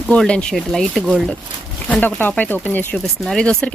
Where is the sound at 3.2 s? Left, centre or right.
Centre.